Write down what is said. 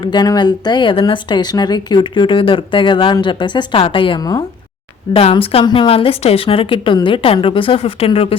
కానీ వెళ్తే ఏదైనా స్టేషనరీ క్యూట్ క్యూట్వి దొరుకుతాయి కదా అని చెప్పేసి స్టార్ట్ అయ్యాము. డామ్స్ కంపెనీ వాళ్ళది స్టేషనరీ కిట్ ఉంది. 10 రూపీస్ 15 రూపీస్.